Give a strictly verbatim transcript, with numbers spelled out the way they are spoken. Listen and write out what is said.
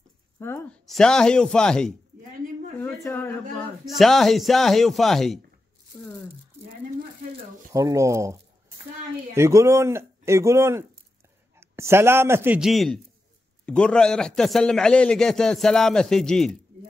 ها؟ ساهي وفاهي. يعني مو حلو. ساهي ساهي وفاهي. يعني مو حلو. الله. ساهي يعني. يقولون يقولون سلامة ثجيل. يقول رحت أسلم عليه لقيته سلامة ثجيل.